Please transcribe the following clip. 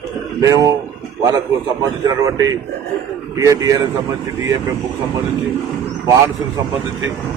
మేము వాళ్ళకు సంబంధించినటువంటి టీఏడిఏలకు సంబంధించి, డిఏ పెంపుకు సంబంధించి, బాండ్స్కు సంబంధించి.